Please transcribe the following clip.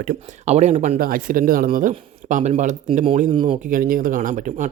പറ്റും. അവിടെയാണ് പണ്ട് ആക്സിഡൻറ്റ് നടന്നത്. പാമ്പൻ പാലത്തിന്റെ മുകളിൽ നിന്ന് നോക്കിക്കഴിഞ്ഞാൽ അത് കാണാൻ പറ്റും. ആ.